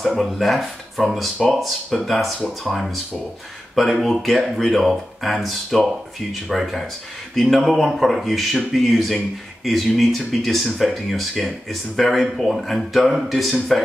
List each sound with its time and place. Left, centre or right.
0.1 s speech: centre
3.7 s speech: centre